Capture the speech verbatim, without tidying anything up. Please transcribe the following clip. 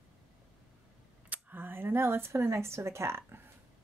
I don't know. Let's put it next to the cat.